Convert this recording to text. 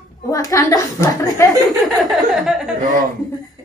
Wakanda forever. Wrong.